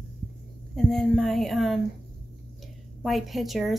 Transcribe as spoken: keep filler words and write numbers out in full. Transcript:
And then my um, white pictures.